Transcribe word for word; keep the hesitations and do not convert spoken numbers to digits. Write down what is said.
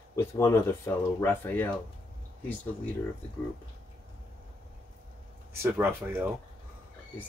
With one other fellow, Raphael. He's the leader of the group. He said Raphael. Is